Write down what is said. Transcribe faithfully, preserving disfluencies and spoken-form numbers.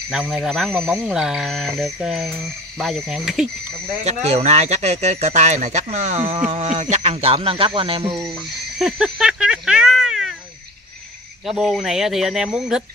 Đồng này là bán bong bóng là được ba mươi ngàn ký. Chắc chiều nay chắc cái cái, cái tay này chắc nó chắc ăn trộm nó ăn cắp của anh em luôn. Cá bô này thì anh em muốn thích.